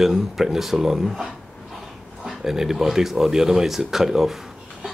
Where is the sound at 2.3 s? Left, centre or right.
Centre.